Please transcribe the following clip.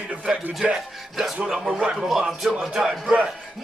Affect to death. That's what I'ma rap about until my dying breath.